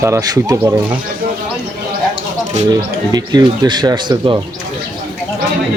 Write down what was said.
তারা শুইতে পারে না। বিক্রির উদ্দেশ্যে আসছে তো।